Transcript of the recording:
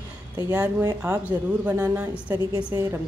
तैयार हुए। आप ज़रूर बनाना इस तरीके से।